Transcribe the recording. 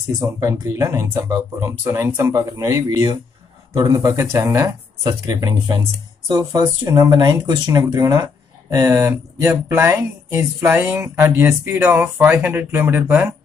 Exercise 1.3ல ninth some பார்க்க போகிறோம். So ninth some பார்க்குறது முன்னாடி வீடியோ தொடர்ந்து பார்க்க சேனலை சப்ஸ்கிரைப் பண்ணிங்க friends. So first நம்ம நைன்த் கொஸ்டின் என்ன கொடுத்துருக்காங்கன்னா, a plane is flying at a speed of 500 km per